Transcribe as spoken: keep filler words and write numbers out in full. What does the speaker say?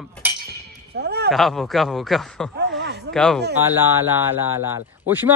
كفو كفو كفو كفو. لا لا لا لا، وش.